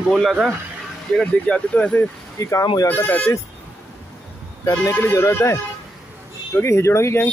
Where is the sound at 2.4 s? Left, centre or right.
Left.